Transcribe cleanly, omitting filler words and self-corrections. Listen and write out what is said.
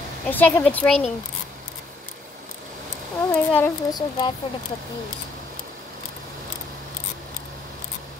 Let's check if it's raining. Oh my god, I feel so bad for the puppies.